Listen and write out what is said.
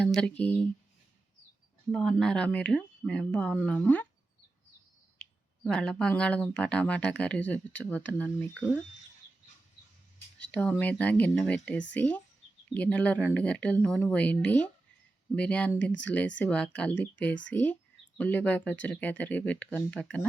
అందరికీ బాగున్నారా మీరు? మేము బాగున్నాము. వాళ్ళ బంగాళదుంప టమాటా కర్రీ చూపించబోతున్నాను మీకు. స్టవ్ మీద గిన్నె పెట్టేసి గిన్నెలో 2 గరిటెలు నూనె పోయండి. బిర్యానీ దినుసులు వేసి బాగా కలిదిప్పేసి ఉల్లిపాయ పచ్చిమిరపకాయ తరిగి పెట్టుకొని పక్కన.